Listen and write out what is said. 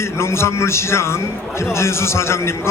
농산물 시장 김진수 사장님과.